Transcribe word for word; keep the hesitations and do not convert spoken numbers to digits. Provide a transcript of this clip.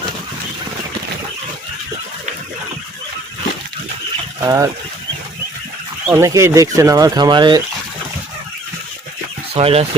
আর অনেকেই দেখছেন আমার খামারে ছয়টা।